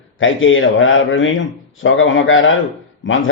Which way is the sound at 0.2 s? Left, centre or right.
Left.